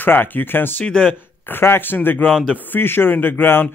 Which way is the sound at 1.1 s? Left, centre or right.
Left.